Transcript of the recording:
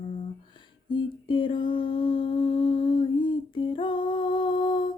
이때라 이때라.